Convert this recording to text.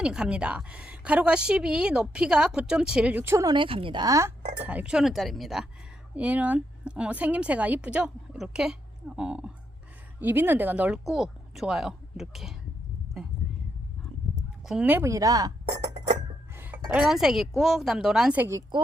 갑니다. 가로가 12, 높이가 9.7, 6,000원에 갑니다. 자, 6,000원짜리입니다. 얘는 생김새가 이쁘죠? 이렇게 잎 있는 데가 넓고 좋아요. 이렇게. 네. 국내분이라 빨간색 있고 그다음 노란색 있고.